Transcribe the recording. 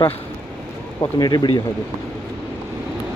কত মিনিটের ভিডিও হবে দেখি।